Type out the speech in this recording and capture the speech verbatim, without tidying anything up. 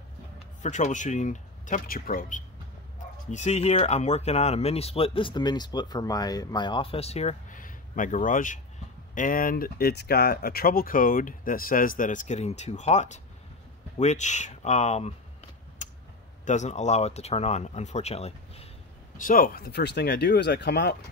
For troubleshooting temperature probes. You see here, I'm working on a mini split. This is the mini split for my, my office here, my garage. And it's got a trouble code that says that it's getting too hot, which um, doesn't allow it to turn on, unfortunately. So the first thing I do is I come out.